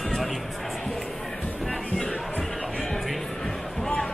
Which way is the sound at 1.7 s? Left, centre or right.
Centre.